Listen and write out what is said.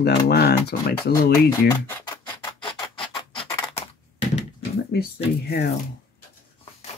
Got a line, so it makes it a little easier. Now let me see how.